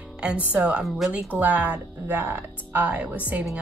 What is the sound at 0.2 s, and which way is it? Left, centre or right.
Speech, centre.